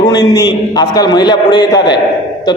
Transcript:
तरुणींनी आजकाल महिला पुढे येतात आहे. तर.